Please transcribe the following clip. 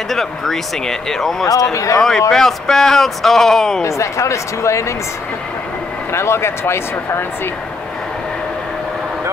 Ended up greasing it. It almost ended. Oh, he bounced, bounce! Oh! Does that count as two landings? Can I log that twice for currency?